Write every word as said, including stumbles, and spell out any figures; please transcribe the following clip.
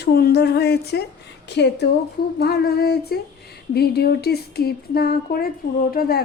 সুন্দর হয়েছে, খেতেও খুব ভালো হয়েছে। ভিডিওটি স্কিপ না করে পুরোটা দেখ।